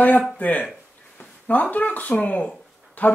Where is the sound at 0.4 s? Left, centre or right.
Left.